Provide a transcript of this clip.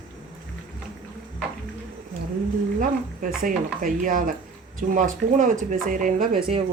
நல்லா பிசையணும் கையால். சும்மா ஸ்பூனை வச்சு பிசைகிறேன்னா பிசைய.